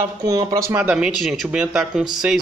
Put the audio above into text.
Com aproximadamente, gente, o Bento tá com 6